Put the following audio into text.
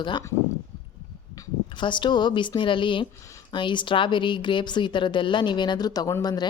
First ಬಿಸಿನೀರಲ್ಲಿ ಈ strawberry, grapes ಈ ಥರದ್ದೆಲ್ಲ ನೀವೇನಾದರೂ ತೊಗೊಂಡು ಬಂದರೆ.